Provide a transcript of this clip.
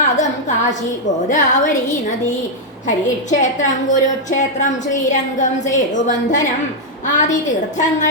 കാശി ഗോദാവരി നദി ഹരിക്ഷേത്രം ഗുരുക്ഷേത്രം ശ്രീരംഗം സേതുബന്ധനം ആദി തീർത്ഥങ്ങൾ.